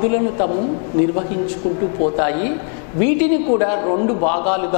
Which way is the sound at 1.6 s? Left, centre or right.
Centre.